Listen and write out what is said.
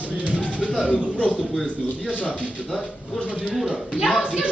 Питаю, просто поясню, от є шахмати, так? Кожна фігура. Я вам скажу.